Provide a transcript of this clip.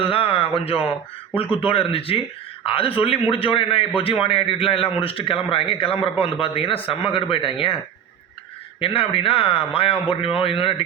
தான் கொஞ்சம் உள்குத்தோடு இருந்துச்சு. அது சொல்லி முடிச்சோடனே என்ன ஆகி போச்சு, மார்னிங் ஆக்டிவிட்டிலாம் எல்லாம் முடிச்சுட்டு கிளம்புறாங்க. கிளம்புறப்ப வந்து பார்த்தீங்கன்னா செம்ம கடுப்பாயிட்டாங்க. என்ன அப்படின்னா, மாயாவும் பூர்ணிமாவும் இவங்க.